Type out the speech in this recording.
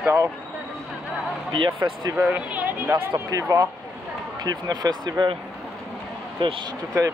Beer Festival, miasto piwa, piwny festiwal. Też tutaj.